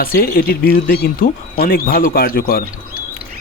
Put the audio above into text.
আছে এটির বিরুদ্ধে কিন্তু অনেক ভালো কার্যকর।